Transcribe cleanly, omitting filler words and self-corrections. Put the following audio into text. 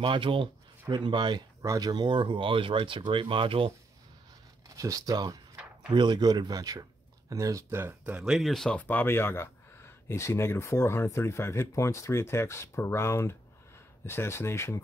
Module written by Roger Moore, who always writes a great module. Just really good adventure. And there's the lady herself, Baba Yaga. AC -4, 135 hit points, 3 attacks per round, assassination.